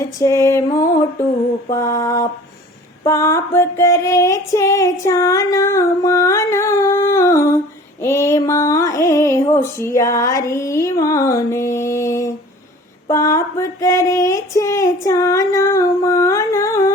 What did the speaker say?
છે મોટું પાપ. પાપ કરે છે છાના માના, એમાં એ હોશિયારી માને. પાપ કરે છે છાના માના.